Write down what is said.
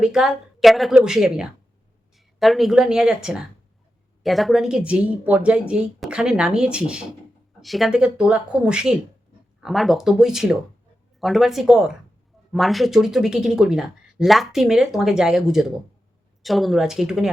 বেকার ক্যামেরা খুলে বসে যাবি না, কারণ এগুলো নেওয়া যাচ্ছে না। ক্যাতাকুরানিকে যেই পর্যায়ে যেইখানে নামিয়েছিস সেখান থেকে তোলা খুব মুশকিল। আমার বক্তব্যই ছিল কন্ট্রোভার্সি কর, মানুষের চরিত্র বিক্রি করবি না, লাথি মেরে তোমাকে জায়গা গুঁজে দেবো। চলো বন্ধুরা, আজকে এইটুকুনি।